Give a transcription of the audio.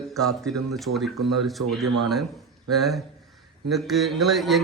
കാത്തിരുന്ന് ചോദിക്കുന്ന ഒരു ചോദ്യമാണ്. നിങ്ങൾ.